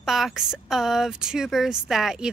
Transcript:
Box of tubers that either